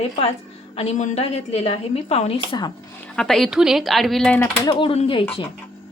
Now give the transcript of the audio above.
5.5 आणि मुंडा घेतलेला आहे मी 5.75. आता इथून एक आडवी लाईन आपल्याला ओढून घ्यायची आहे.